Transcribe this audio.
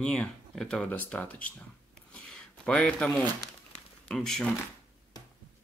Мне этого достаточно. Поэтому, в общем,